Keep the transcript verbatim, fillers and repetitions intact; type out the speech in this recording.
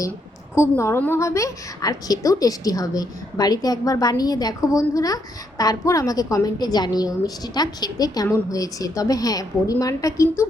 খুব নরমও হবে আর খেতেও টেস্টি হবে। বাড়িতে একবার বানিয়ে দেখো বন্ধুরা, তারপর আমাকে কমেন্টে জানিও মিষ্টিটা খেতে কেমন হয়েছে। তবে হ্যাঁ, পরিমাণটা কিন্তু।